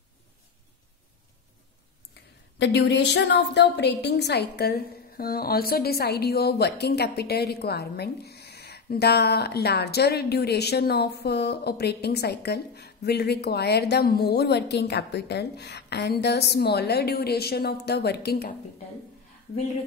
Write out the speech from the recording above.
The duration of the operating cycle also decide your working capital requirement. The larger duration of operating cycle will require the more working capital, and the smaller duration of the working capital will